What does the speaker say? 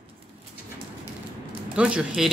Don't you hate